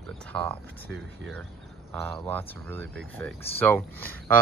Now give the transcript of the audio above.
The top too here. Lots of really big figs. So.